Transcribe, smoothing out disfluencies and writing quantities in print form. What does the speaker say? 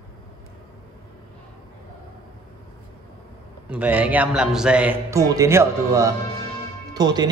Về anh em làm dề thu tín hiệu từ.